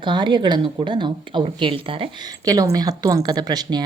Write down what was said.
ಕಾರ್ಯಗಳನ್ನು ಕೂಡ ಅವರು ಕೇಳ್ತಾರೆ. ಕೆಲವೊಮ್ಮೆ 10 ಅಂಕದ ಪ್ರಶ್ನೆ.